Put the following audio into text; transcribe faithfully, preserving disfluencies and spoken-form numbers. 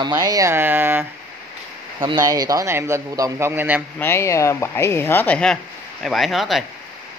Máy à, hôm nay thì tối nay em lên phụ tùng không anh em. Máy bảy thì hết rồi ha, máy bảy hết rồi.